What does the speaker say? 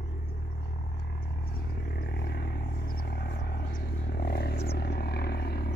(no speech)